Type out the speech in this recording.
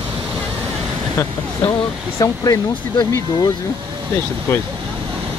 Isso é um prenúncio de 2012, viu? Deixa de coisa.